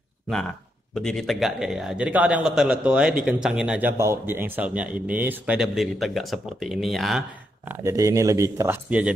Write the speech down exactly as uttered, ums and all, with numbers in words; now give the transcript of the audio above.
Nah, berdiri tegak dia ya. Jadi kalau ada yang letoy-letoy, dikencangin aja baut di engselnya ini supaya dia berdiri tegak seperti ini ya. Nah, jadi ini lebih keras dia.